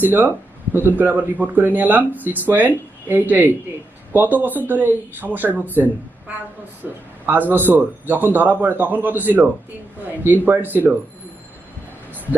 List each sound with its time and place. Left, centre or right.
0.0 s speech: right